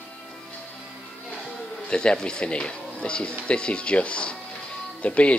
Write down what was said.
There's everything here. This is just the beer.